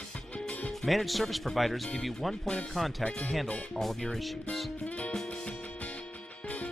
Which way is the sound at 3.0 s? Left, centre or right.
Left.